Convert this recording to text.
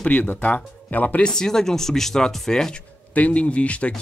Comprida, tá? Ela precisa de um substrato fértil, tendo em vista que